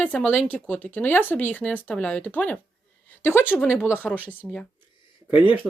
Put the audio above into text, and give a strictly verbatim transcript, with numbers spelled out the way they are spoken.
Маленькі котики. Ну, я собі їх не оставляю, ти поняв? Ти хочеш, щоб у них була хороша сім'я? Конечно.